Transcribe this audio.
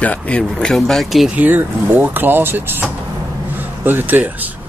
And we come back in here, more closets. Look at this.